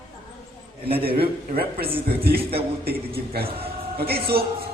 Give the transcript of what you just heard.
Another representative that will take the gift, guys. Okay, so.